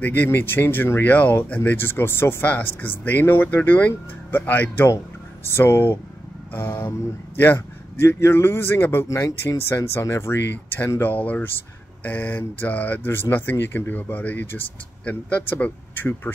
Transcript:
They gave me change in riel and they just go so fast because they know what they're doing, but I don't. So, yeah, you're losing about 19 cents on every $10, and there's nothing you can do about it. And that's about 2%.